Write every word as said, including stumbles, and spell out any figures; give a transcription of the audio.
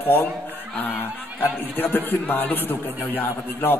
พร้อม กันอีกนะครับจะขึ้นมาร่วมสนุกกันยาวๆกันอีกรอบ